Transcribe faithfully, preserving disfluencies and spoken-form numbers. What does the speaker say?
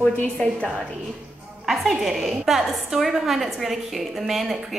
Or do you say Daddy? I say Daddy, but the story behind it's really cute. The man that created